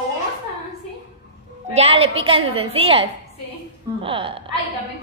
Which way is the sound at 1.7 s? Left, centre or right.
Right.